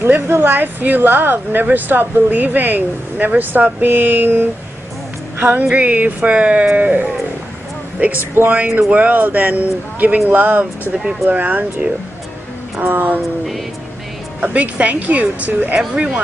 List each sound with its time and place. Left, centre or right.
0.0 s speech: right
11.0 s speech: centre
11.2 s speech: right
14.4 s speech: right